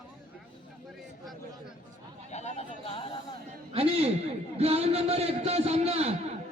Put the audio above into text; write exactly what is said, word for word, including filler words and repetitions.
आणि ground number एकचा सामना.